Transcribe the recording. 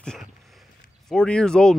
40 years old.